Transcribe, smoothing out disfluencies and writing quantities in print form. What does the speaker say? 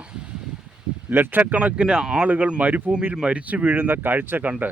ലക്ഷക്കണക്കിന് ആളുകൾ മരുഭൂമിയിൽ മരിച്ചു വീഴുന്ന കാഴ്ച കണ്ട്.